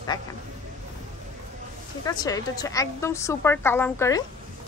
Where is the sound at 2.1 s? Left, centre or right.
Centre.